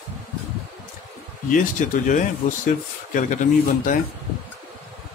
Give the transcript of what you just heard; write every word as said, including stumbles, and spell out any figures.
ये स्टेथो जो है वो सिर्फ कलकत्ता में ही बनता है।